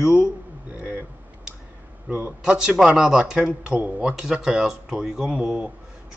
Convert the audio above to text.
유, 네. 그리고 타치바나다 켄토, 와키자카 야스토, 이건 뭐.